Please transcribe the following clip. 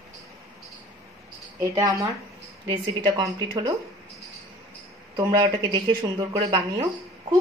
এটা আমার রেসিপিটা কমপ্লিট হলো। তোমরা ওটাকে দেখে সুন্দর করে বানিও, খুব।